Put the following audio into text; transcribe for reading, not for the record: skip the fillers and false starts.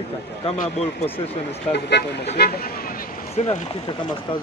Kama ball possession Stars itakuwa imeshinda. Sina hakika kama Stars.